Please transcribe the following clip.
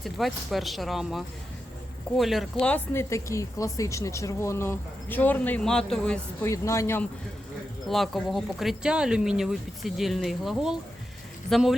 21 рама. Колір класний, такий класичний червоно-чорний, матовий з поєднанням лакового покриття, алюмінієвий підсидільний глагол.